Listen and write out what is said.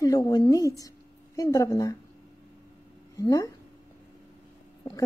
الأول نيت فين ضربناه هنا.